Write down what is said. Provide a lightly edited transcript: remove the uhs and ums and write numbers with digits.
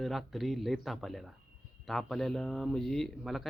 रात्री लय ताप आलेला. ताप आलेला म्हणजे मला काय.